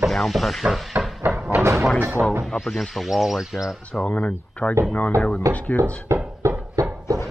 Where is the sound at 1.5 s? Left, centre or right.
Right.